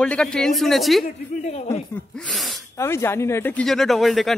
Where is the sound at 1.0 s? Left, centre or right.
Left.